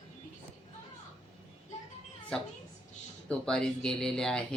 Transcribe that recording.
दुपारीच गेलेले आहे.